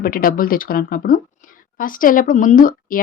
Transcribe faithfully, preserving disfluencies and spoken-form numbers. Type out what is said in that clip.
పెట్టి డబ్బులు తెచ్చుకోవాలనుకున్నప్పుడు ఫస్ట్ వెళ్ళేటప్పుడు ముందు.